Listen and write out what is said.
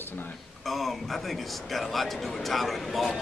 Tonight? I think it's got a lot to do with Tyler and the ball.